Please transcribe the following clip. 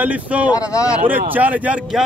4200, पूरे 4000।